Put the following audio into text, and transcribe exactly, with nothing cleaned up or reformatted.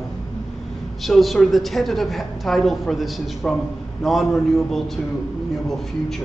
So sort of the tentative title for this is From Non-Renewable to Renewable Future.